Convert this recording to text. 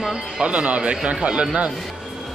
Pardon abi, ekran kartları nerede?